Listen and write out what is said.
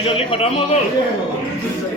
জলদি খতম হৈ গ'ল।